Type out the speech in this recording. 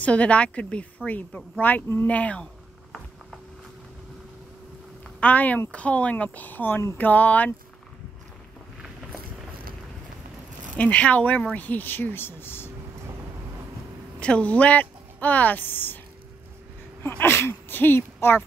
So that I could be free. But right now, I am calling upon God in however He chooses to let us keep our